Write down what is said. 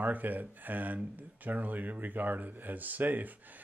Market and generally regarded as safe.